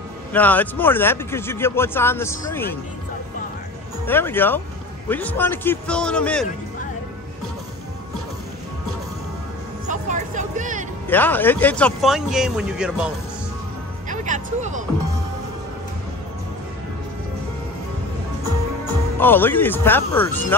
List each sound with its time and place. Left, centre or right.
0.3 s speech: centre
4.0 s speech: centre
9.8 s music: right
11.1 s speech: centre
14.0 s music: right
19.1 s speech: centre